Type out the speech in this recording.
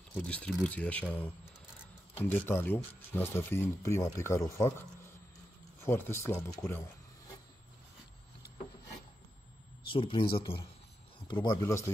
O distribuție așa în detaliu, asta fiind prima pe care o fac. Foarte slabă cureaua. Surprinzător. Probabil asta.